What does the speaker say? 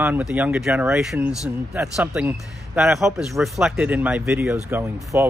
On with the younger generations, and that's something that I hope is reflected in my videos going forward.